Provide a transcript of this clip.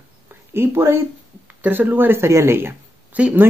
Y por ahí, tercer lugar estaría Leia. Sí, no.